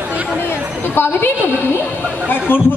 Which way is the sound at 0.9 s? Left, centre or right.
Left.